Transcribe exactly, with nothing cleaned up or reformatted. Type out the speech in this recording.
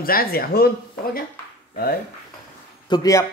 Giá rẻ hơn các bác nhé. Đấy, cực đẹp.